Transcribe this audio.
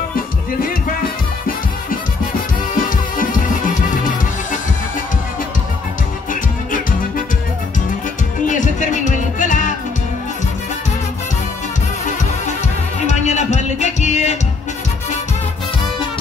Y ya se terminó el calado. Y mañana para el que quiera.